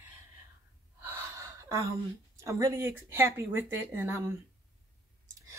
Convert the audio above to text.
I'm really happy with it, and I'm